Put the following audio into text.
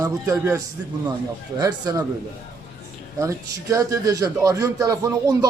Yani bu terbiyesizlik bundan yaptı. Her sene böyle. Yani şikayet edeceğim. Arıyorum telefonu 10 dakika.